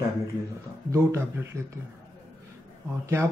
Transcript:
Tablet लेता था। 2 tablet लेते हैं। और क्या?